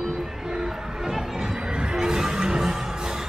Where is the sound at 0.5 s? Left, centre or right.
Right.